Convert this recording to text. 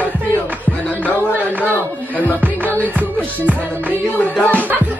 I feel, and I know what I know, and my female intuition telling me you a dog.